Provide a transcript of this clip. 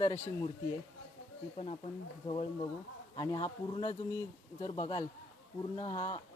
अशी मूर्ती आहे, ती पण आपण जवळून बघू. आणि हा पूर्ण तुम्ही जर बघाल, पूर्ण हा.